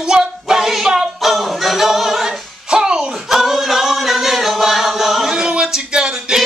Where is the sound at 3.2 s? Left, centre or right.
Centre.